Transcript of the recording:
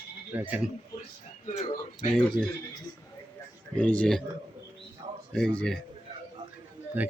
দেখেন, এই যে, এই যে, এই যে।